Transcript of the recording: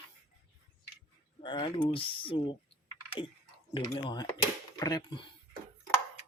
ดูสูบ เอ้ยดูไม่ออกฮะเดี๋ยวแป๊บ